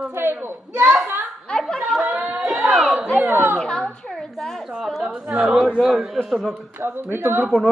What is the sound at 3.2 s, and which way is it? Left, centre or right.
Speech, right.